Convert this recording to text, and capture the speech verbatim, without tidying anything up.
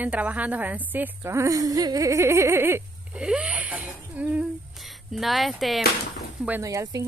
Trabajando Francisco. No, este, bueno, ya al fin.